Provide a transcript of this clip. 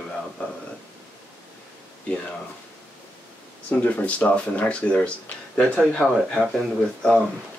About, you know, some different stuff. And actually there's, did I tell you how it happened with,